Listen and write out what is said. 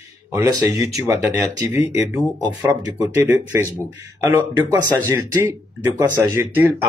On laisse YouTube à Daniel TV et nous, on frappe du côté de Facebook. Alors, de quoi s'agit-il? De quoi s'agit-il?